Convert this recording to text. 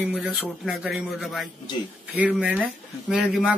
मुझे सूट ना करी वो दवाई। जी। फिर मैंने मेरे दिमाग।